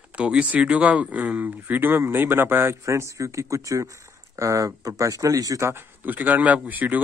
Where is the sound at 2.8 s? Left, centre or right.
Right.